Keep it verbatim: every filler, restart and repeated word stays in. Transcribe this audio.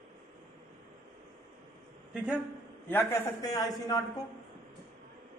ठीक है, या कह सकते हैं आई सी नॉट को।